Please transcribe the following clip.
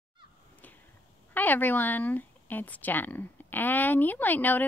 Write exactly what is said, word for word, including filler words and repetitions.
Hi everyone, it's Jen, and you might notice